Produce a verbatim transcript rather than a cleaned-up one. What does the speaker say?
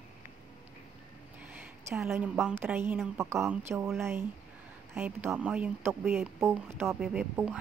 ចាឥឡូវខ្ញុំបង់ត្រីហើយនឹងបកងចូលហើយហើយបន្ទាប់មកយើងទុកវាឲ្យពុះបន្ទាប់ពីវាពុះ។